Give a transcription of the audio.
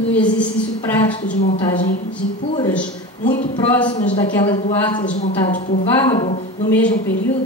E exercício prático de montagens impuras, muito próximas daquelas do Atlas montado por Warburg, no mesmo período.